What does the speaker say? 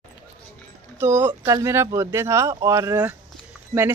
तो कल मेरा बर्थडे था और मैंने।